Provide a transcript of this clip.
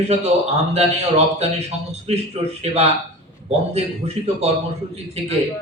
বিশেষত আমদানি ও রপ্তানি সংশ্লিষ্ট সেবা বন্ধে ঘোষিত কর্মসূচি থেকে।